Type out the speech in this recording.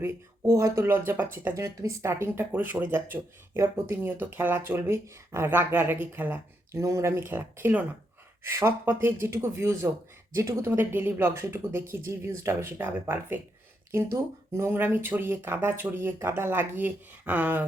ও হয়তো লজ্জা পাচ্ছে, তার জন্য তুমি স্টার্টিংটা করে সরে যাচ্ছ। এবার প্রতিনিয়ত খেলা চলবে, আর রাগারাগি খেলা, নোংরামি খেলা খেলো না। সৎ পথে যেটুকু ভিউজ হোক, যেটুকু তোমাদের ডেলি ব্লগ সেটুকু দেখিয়ে যে ভিউজটা হবে সেটা হবে পারফেক্ট। কিন্তু নোংরামি ছড়িয়ে, কাদা ছড়িয়ে, কাদা লাগিয়ে।